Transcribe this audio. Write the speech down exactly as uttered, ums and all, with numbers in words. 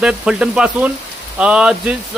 फलटणपासून अ, जे.